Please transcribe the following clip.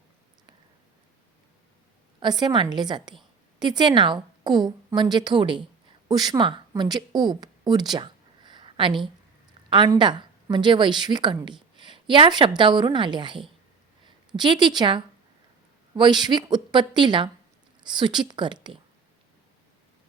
असे मानले जाते. तिचे नाव कु म्हणजे थोडे, उष्मा म्हणजे ऊब, ऊर्जा आणि आंडा म्हणजे वैश्विक अंडी या शब्दावरून आले आहे, जे तिच्या वैश्विक उत्पत्तीला सूचित करते.